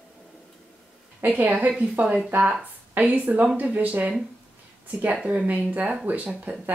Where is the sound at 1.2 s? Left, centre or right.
Right.